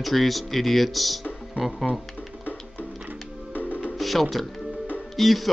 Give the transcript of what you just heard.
Trees, idiots. Uh-huh. Shelter.